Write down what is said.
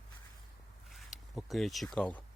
Поки я чекав.